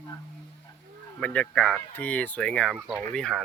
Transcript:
บรรยากาศที่สวยงามของวิหาร